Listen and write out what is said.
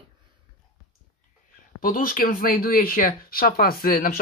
Pod łóżkiem znajduje się szafa z np.